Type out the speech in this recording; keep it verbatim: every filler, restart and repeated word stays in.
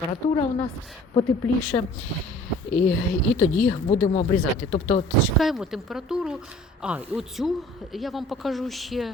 Температура у нас потепліше. І, і тоді будемо обрізати. Тобто от чекаємо температуру. А, і оцю я вам покажу ще.